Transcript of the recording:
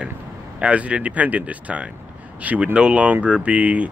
As an independent this time. She would no longer be